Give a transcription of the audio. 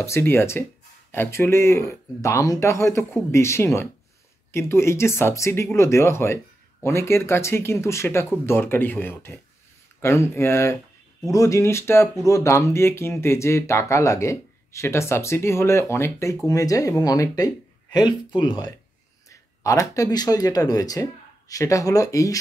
Subsidy আছে। Actually দামটা হয়তো খুব বেশি নয়, কিন্তু এই যে সাবসিডিগুলো দেওয়া হয় অনেকের কাছেই কিন্তু সেটা খুব দরকারি হয়ে ওঠে। কারণ পুরো জিনিসটা পুরো দাম দিয়ে কিনতে যে টাকা লাগে সেটা সাবসিডি হলে অনেকটাই কমে যায় এবং অনেকটাই হেল্পফুল হয়। আর একটা বিষয় যেটা রয়েছে সেটা হলো এই।